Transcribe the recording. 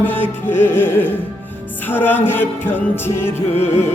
사람에게 사랑의 편지를.